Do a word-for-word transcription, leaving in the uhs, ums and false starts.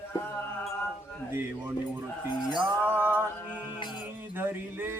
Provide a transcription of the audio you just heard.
देव निवृत्ती यांनी धरिले.